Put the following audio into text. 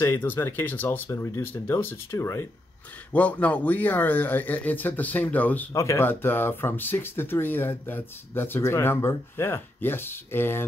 Say those medications also been reduced in dosage too, right? Well, no, we are. It's at the same dose, but from 6 to 3, that's a great number. Yeah. Yes, and.